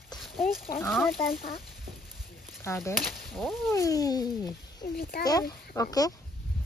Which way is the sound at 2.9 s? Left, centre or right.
Centre.